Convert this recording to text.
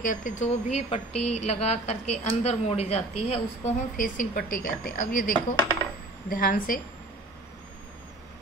कहते हैं। जो भी पट्टी लगा करके अंदर मोड़ी जाती है उसको हम फेसिंग पट्टी कहते हैं। अब ये देखो ध्यान से।